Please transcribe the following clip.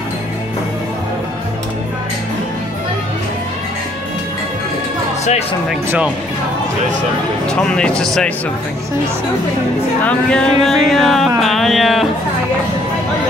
Say something, Tom. Say something. Tom needs to say something. Say something. I'm giving up on you.